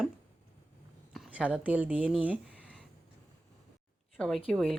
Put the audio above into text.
সাদা তেল দিয়ে নিয়ে সবাইকে।